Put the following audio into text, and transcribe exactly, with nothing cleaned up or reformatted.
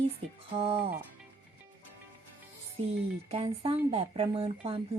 ยี่สิบ ข้อ สี่ การสร้างแบบประเมินความพึง